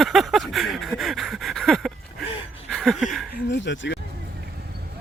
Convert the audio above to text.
나 지금.